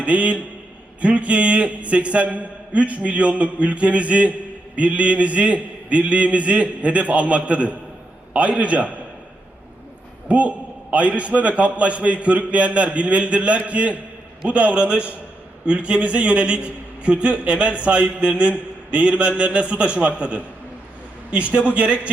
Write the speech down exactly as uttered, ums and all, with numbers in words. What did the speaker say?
Değil, Türkiye'yi seksen üç milyonluk ülkemizi, birliğimizi, dirliğimizi hedef almaktadır. Ayrıca bu ayrışma ve kamplaşmayı körükleyenler bilmelidirler ki bu davranış ülkemize yönelik kötü emel sahiplerinin değirmenlerine su taşımaktadır. İşte bu gerekçe.